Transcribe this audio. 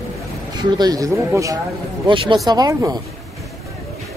Şurada yiyeceğiz ama boş masa var mı?